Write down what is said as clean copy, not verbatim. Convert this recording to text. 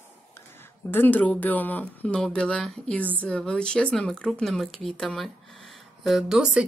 Дендробіума нобіле із величезними крупними квітами. Досить.